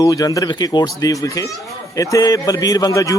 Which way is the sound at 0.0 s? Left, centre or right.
Left.